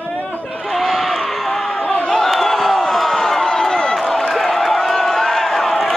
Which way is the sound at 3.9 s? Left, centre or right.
Centre.